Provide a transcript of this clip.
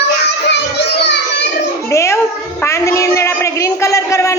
દેવ, પાંદની અંદર આપણે green colour કરવાનો.